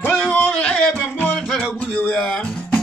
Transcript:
Koyo ye bambol tara guliya.